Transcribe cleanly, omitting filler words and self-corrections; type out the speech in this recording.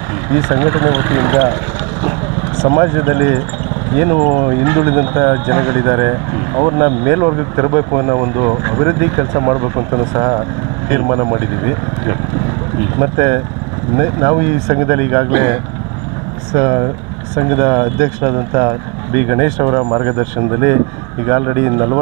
ಈ ಸಂಘಟನೆ ವತಿಯಿಂದ ಸಮಾಜದಲ್ಲಿ ಏನು ಹಿಂದುಳಿದಂಥ ಜನಗಳಿದ್ದಾರೆ ಅವ್ರನ್ನ ಮೇಲ್ವರ್ಗಕ್ಕೆ ತರಬೇಕು ಅನ್ನೋ ಒಂದು ಅಭಿವೃದ್ಧಿ ಕೆಲಸ ಮಾಡಬೇಕು ಅಂತಲೂ ಸಹ ತೀರ್ಮಾನ ಮಾಡಿದ್ದೀವಿ. ಮತ್ತು ನಾವು ಈ ಸಂಘದಲ್ಲಿ ಈಗಾಗಲೇ ಸಂಘದ ಅಧ್ಯಕ್ಷರಾದಂಥ ಬಿ ಗಣೇಶ್ ಅವರ ಮಾರ್ಗದರ್ಶನದಲ್ಲಿ ಈಗ ಆಲ್ರೆಡಿ 40.